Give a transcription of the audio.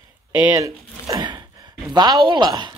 And viola.